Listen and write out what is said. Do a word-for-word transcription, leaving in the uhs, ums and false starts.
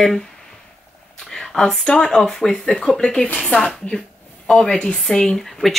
Um, I'll start off with a couple of gifts that you've already seen, which